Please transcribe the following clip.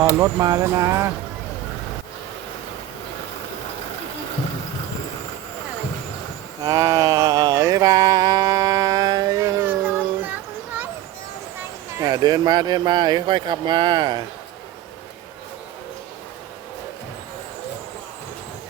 รถมาแล้วนะ บ๊ายบาย เดินมาเดินมาค่อยๆขับมา